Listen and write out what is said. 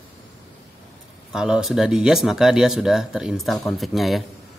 Kalau sudah di yes maka dia sudah terinstall config-nya ya.